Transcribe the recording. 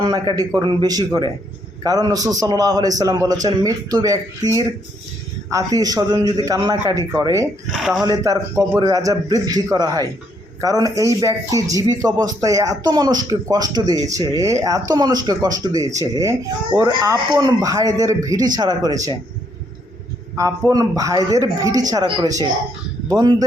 কান্নাকাটি করুন বেশি করে, কারণ রসুল সাল্লাহ সাল্লাম বলেছেন, মৃত্যু ব্যক্তির আত্মীয় স্বজন যদি কান্নাকাটি করে তাহলে তার কবরের আযাব বৃদ্ধি করা হয়। কারণ এই ব্যক্তি জীবিত অবস্থায় এত মানুষকে কষ্ট দিয়েছে, এত মানুষকে কষ্ট দিয়েছে, ওর আপন ভাইদের ভিড়ি ছাড়া করেছে, আপন ভাইদের ভিড়ি ছাড়া করেছে, বন্ধু।